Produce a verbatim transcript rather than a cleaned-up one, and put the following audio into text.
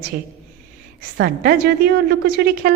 স্থানটা যদিও লুকোচুরি খেলা।